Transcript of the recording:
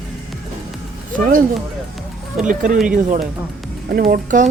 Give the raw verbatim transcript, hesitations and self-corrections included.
Soda എന്തോ ഒരു ലിക്കറി ഒഴിക്കുന്ന സോഡ. അതിന് വോഡ്ക.